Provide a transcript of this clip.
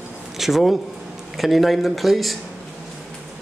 Siobhan, can you name them, please?